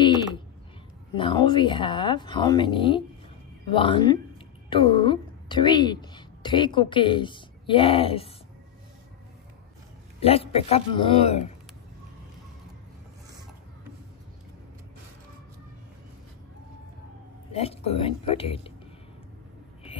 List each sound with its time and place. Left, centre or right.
0.0 s a sound: centre
1.1 s a woman's voice: centre
10.2 s speech: centre
17.5 s speech: centre